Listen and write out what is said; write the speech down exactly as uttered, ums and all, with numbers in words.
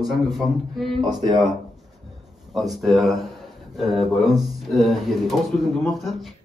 Angefangen, mhm. als der, als der äh, bei uns äh, hier die Ausbildung gemacht hat.